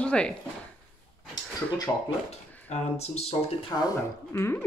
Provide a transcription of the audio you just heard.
Triple chocolate and some salted caramel.